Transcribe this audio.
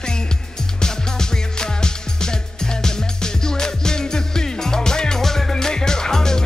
Appropriate for us that has a message. You have been deceived. A land where they've been making it hot.